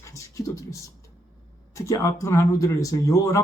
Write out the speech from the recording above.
간절히 기도드렸습니다. 특히 아픈 환우들을 위해서는 여호와.